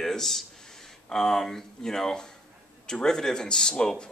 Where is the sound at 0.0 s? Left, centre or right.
Centre.